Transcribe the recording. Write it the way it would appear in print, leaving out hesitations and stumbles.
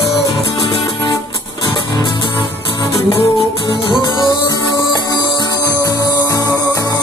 Oh, oh, oh.